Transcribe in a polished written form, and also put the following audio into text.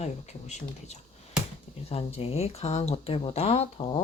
이렇게 보시면 되죠. 그래서 이제 강한 것들보다 더